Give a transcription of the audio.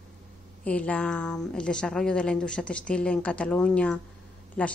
Y el desarrollo de la industria textil en Cataluña, las